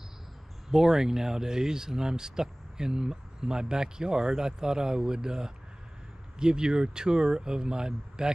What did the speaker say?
Boring nowadays, and I'm stuck in my backyard. I thought I would give you a tour of my